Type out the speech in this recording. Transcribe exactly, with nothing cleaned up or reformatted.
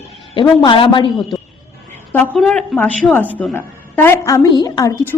এবং মারামারি হতো। তখন আর মাসেও আসতো না। তাই আমি আর কিছু।